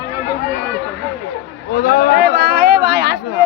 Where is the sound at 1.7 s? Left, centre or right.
Left.